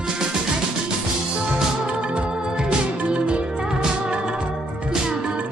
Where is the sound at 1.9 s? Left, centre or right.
Right.